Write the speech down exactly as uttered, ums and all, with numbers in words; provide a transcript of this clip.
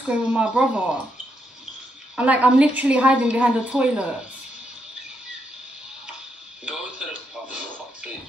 Screen with my brother. I'm like, I'm literally hiding behind the toilet. Go to the oh, for fuck's sake.